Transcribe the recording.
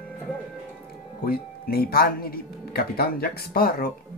Qui, nei panni di Capitan Jack Sparrow.